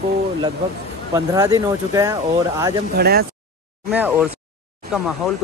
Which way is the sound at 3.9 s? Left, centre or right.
Centre.